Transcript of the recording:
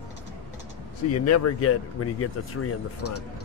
See, you never get when you get the three in the front.